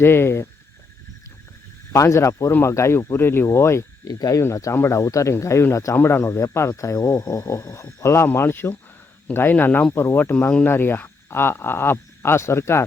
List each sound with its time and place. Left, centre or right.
0.0 s speech: left
1.9 s speech: left
4.0 s speech: left